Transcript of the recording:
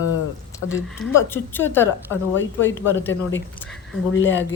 ಅದು ತುಂಬ ಚುಚ್ಚೋ ಥರ, ಅದು ವೈಟ್ ವೈಟ್ ಬರುತ್ತೆ ನೋಡಿ ಗುಳ್ಳೆ ಆಗಿ.